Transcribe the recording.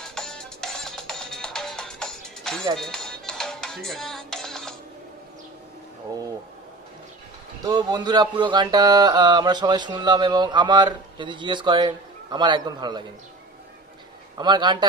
ঠিক আছে, ঠিক আছে। ও তো বন্ধুরা, পুরো গানটা আমরা সবাই শুনলাম এবং আমার যদি জিজ্ঞেস করেন, আমার একদম ভালো লাগেনি। আমার গানটা।